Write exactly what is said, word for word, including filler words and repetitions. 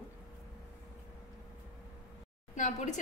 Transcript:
நான் பிடிச்ச.